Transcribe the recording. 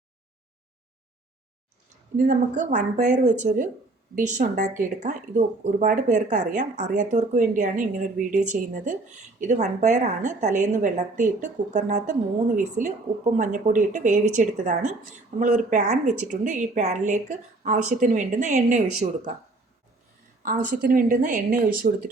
ഇനി നമുക്ക് വൻപയർ വെച്ചൊരു ഡിഷ് ഉണ്ടാക്കിയെടുക്കാം. ഇത് ഒരുപാട് പേർക്ക് അറിയാം, അറിയാത്തവർക്ക് വേണ്ടിയാണ് ഇങ്ങനൊരു വീഡിയോ ചെയ്യുന്നത്. ഇത് വൻപയറാണ്. തലേന്ന് വെള്ളത്തിയിട്ട് കുക്കറിനകത്ത് 3 വിസിൽ ഉപ്പും മഞ്ഞൾപ്പൊടിയിട്ട് വേവിച്ചെടുത്തതാണ്. നമ്മളൊരു പാൻ വെച്ചിട്ടുണ്ട്. ഈ പാനിലേക്ക് ആവശ്യത്തിന് വേണ്ടുന്ന എണ്ണ ഒഴിച്ചു കൊടുക്കാം. ആവശ്യത്തിന് വേണ്ടുന്ന എണ്ണ ഒഴിച്ചു കൊടുത്തിട്ടുണ്ട്.